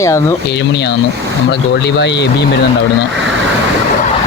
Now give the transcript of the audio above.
7 മണിയാകുന്നു. നമ്മുടെ ഗോൾഡി ബായി എബിയും വരുന്നുണ്ട് അവിടുന്ന്.